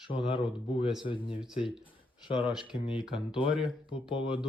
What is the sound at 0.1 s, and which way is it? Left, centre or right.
Speech, left.